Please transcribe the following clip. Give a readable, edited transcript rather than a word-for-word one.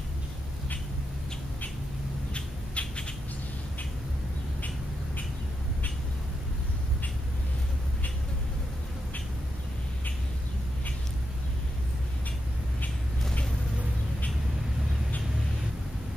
(no speech)